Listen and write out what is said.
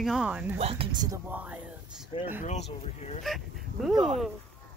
On? Welcome to the wild. Bear Grylls over here. Ooh.